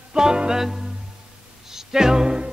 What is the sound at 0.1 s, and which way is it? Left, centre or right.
Music, centre.